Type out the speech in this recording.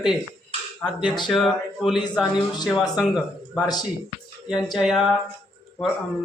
ते अध्यक्ष, पोलीस जाणीव सेवा संघ बार्शी यांच्या या.